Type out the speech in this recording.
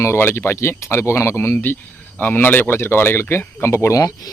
100 வாழைக்கு பாக்கி. அது போக நமக்கு முன்னாலேயே குலைச்சிருக்க வாழைகளுக்கு கம்பை போடுவோம்.